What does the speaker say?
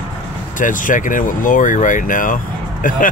Ted's checking in with Lori right now.